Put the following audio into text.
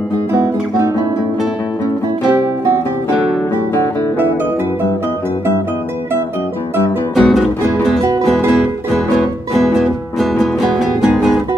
(no speech)